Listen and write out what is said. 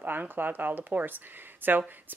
Unclog all the pores. So it's